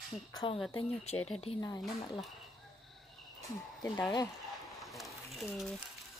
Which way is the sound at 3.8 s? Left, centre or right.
Centre.